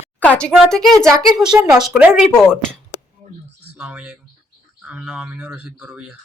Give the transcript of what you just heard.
কাটিগড়া থেকে জাকির হোসেন লস্করের রিপোর্ট। আসসালামু আলাইকুম, আমার নাম আমিনুর রশিদ বড়ভূইয়া।